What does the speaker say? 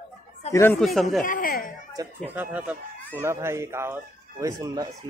किरण कुछ समझा? क्या है? जब छोटा था तब सुना था ये कहावत, वही सुनना।